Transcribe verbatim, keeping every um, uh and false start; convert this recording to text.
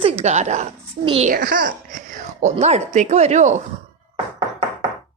ശൃംഗാര, സ്നേഹ, ഒന്ന് അടുത്തേക്ക് വരുമോ?